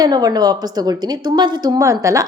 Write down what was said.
ಅನ್ನೋ ವರ್ಡ್ನ ವಾಪಸ್ ತಗೊಳ್ತೀನಿ. ತುಂಬ ಅಂದರೆ ತುಂಬ ಅಂತಲ್ಲ.